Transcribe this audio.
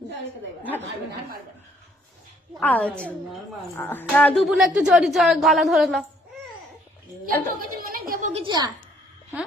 আচ্ছা, হ্যাঁ, দুবুন একটু জড়ি গলা ধরে না। কে বকেছে মানে কে বকেছে? হ্যাঁ।